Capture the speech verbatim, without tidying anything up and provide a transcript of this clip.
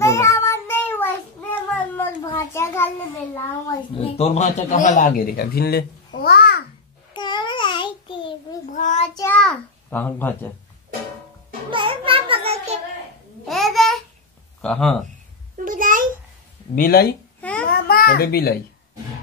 नहीं वैसने मन मन भाचा घर ले मिला वैसने। तोर भाचा कहाँ लागे रे अभी ले? वाह कहाँ भाचा? कहाँ भाचा? मेरे पापा के ए दे। कहाँ? बिलाई। बिलाई? हाँ। मामा। कदे बिलाई?